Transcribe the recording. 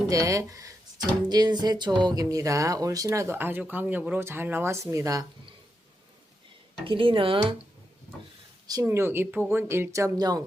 현재 전진세촉입니다. 올 신화도 아주 강력으로 잘 나왔습니다. 길이는 16, 이 폭은 1.0.